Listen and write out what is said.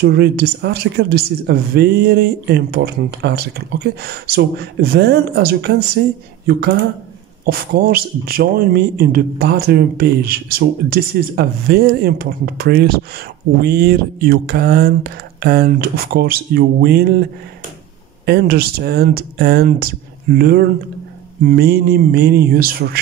To read this article. This is a very important article. Okay, so then as you can see, you can of course join me in the Patreon page. So this is a very important place where you can, and of course you will understand and learn many, many useful.